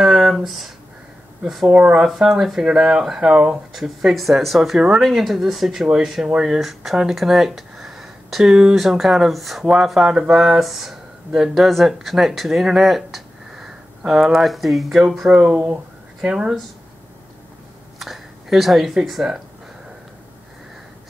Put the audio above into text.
Times before I finally figured out how to fix that. So if you're running into this situation where you're trying to connect to some kind of Wi-Fi device that doesn't connect to the internet, like the GoPro cameras, here's how you fix that.